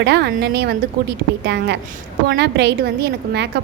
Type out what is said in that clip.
அண்ணனே வந்து கூட்டிகிட்டு போயிட்டாங்க. போனால் ப்ரைடு வந்து எனக்கு மேக்கப்.